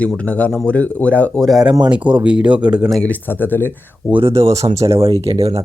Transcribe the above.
ബുദ്ധിമുട്ടുണ്ട്. കാരണം ഒരു അരമണിക്കൂർ വീഡിയോ ഒക്കെ എടുക്കണമെങ്കിൽ സത്യത്തിൽ ഒരു ദിവസം ചിലവഴിക്കേണ്ടി വരുന്ന.